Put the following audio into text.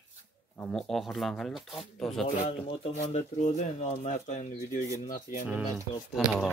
Ammo oxirlarini qaranglar, top toza turibdi. Mollarni bu tomonda turuvdi, endi olmay endi videoga nima qilganda emas, olib. Tanoqroq.